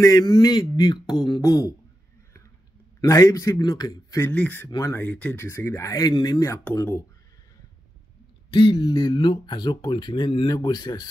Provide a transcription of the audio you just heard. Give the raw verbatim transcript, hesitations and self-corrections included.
Ennemi du Congo. Nayebisi bino ke Félix mwana Etienne Tshisekedi a ennemi ya Congo. Ti lelo azocontinue négociation.